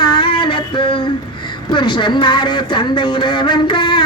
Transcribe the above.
കാലത്ത് പുരുഷന്മാരെ ചന്തയിലേവൻ.